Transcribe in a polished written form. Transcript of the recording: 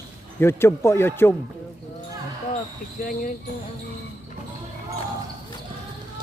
YouTube po, YouTube. Ito, picture nyo ito. Ano.